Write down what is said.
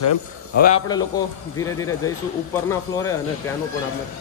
એમ. હવે આપણે લોકો ધીરે ધીરે જઈશું ઉપરના ફ્લોરે અને ત્યાંનું પણ આપણે.